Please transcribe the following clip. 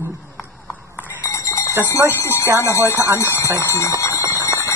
Das möchte ich gerne heute ansprechen.